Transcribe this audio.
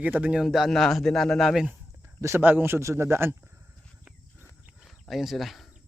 Kita din yung daan na dinaanan namin doon sa bagong sudsud na daan. Ayun sila.